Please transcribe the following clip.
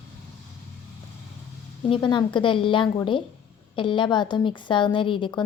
ഇനിയിപ്പോൾ നമുക്കിതെല്ലാം കൂടി എല്ലാ ഭാഗത്തും മിക്സ് ആകുന്ന രീതിക്ക്.